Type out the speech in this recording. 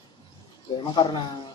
Ya emang karena.